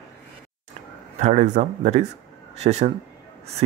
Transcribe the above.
Third exam, that is session C.